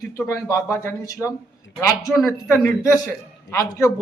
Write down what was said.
নেতৃত্বকে আমি বারবার জানিয়েছিলাম, রাজ্য নেতৃত্বের নির্দেশে আজকে।